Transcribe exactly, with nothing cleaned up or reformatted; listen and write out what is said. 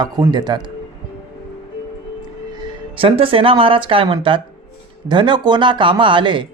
दाखवून देतात. संत सेना महाराज काय म्हणतात? धन कोणा कामा आले.